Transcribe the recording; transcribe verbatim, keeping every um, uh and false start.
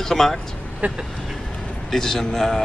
Gemaakt. Dit is een... Uh,